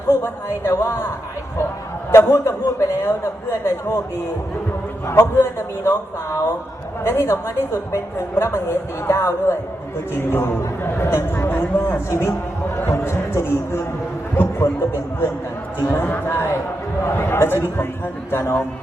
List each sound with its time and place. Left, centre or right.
0.4 s speech: left
2.1 s speech: left
5.0 s a woman's voice: left
11.9 s speech: left